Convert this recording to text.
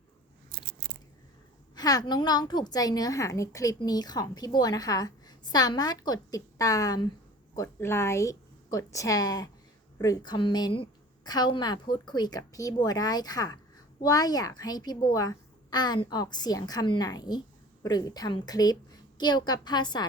หากน้องๆถูกใจเนื้อหาในคลิปนี้ของพี่บัวนะคะ สามารถกดติดตาม กดไลค์ กดแชร์ หรือคอมเมนต์เข้ามาพูดคุยกับพี่บัวได้ค่ะ ว่าอยากให้พี่บัวอ่านออกเสียงคำไหน หรือทำคลิปเกี่ยวกับภาษา